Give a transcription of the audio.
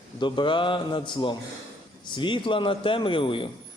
Добра над злом, світла над темрявою.